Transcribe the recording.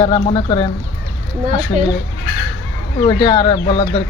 এরা মনে করেন আসলে ওইটা আর বলার দরকার।